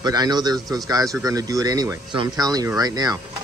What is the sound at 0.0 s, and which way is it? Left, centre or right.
Speech, centre.